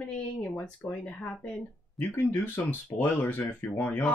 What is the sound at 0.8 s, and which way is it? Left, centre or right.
Speech, centre.